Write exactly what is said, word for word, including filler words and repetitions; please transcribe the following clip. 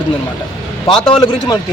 అనమాట. పాత వాళ్ళ గురించి మనకు.